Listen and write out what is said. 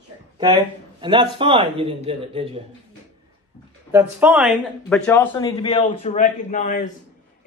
Okay? And that's fine. You didn't did it, did you? That's fine, but you also need to be able to recognize